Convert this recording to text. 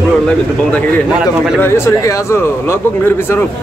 ब्रोहरूलाई भेट्नु पाउँदाखेरि, होइन? र यसरी कि आज लगभग मेरो विचारमा।